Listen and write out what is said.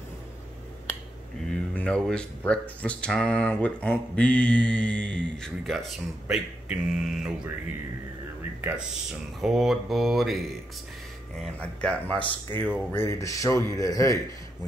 You know it's breakfast time with Unc Beej. We got some bacon over here. We got some hard-boiled eggs. And I got my scale ready to show you that, hey,